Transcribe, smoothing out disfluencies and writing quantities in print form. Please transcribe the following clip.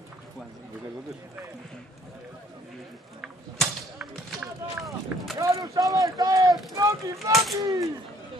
Janusz, dawaj, daj, w nogi, w nogi!